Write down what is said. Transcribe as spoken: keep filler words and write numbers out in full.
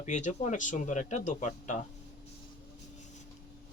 পেয়ে যাবো অনেক সুন্দর একটা দোপাট্টা।